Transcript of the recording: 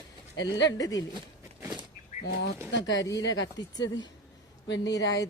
എല്ലാം ഉണ്ട് ഇതിൽ. മൊത്തം കരിയില കത്തിച്ചത്, വെണ്ണീരായത്.